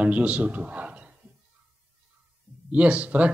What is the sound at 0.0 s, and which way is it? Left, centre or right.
A man's voice, centre.